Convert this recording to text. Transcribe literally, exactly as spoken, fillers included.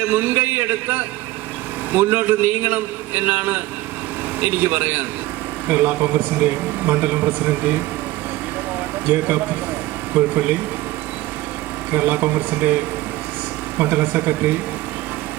മുൻകൈ എടുത്ത് മുന്നോട്ട് നീങ്ങണം എന്നാണ് എനിക്ക് പറയാനുള്ളത്. കേരള കോൺഗ്രസിൻ്റെ മണ്ഡലം പ്രസിഡന്റ് ജേക്കബ് കുഴിപ്പള്ളി, കേരള കോൺഗ്രസിൻ്റെ മണ്ഡലം സെക്രട്ടറി.